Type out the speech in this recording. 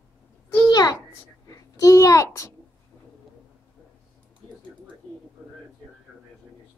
Делать. Делать.